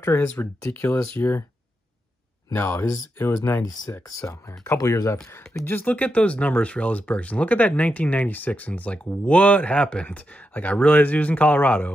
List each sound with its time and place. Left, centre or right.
0.0 s speech: left
2.5 s speech: left
4.1 s speech: left
5.3 s speech: left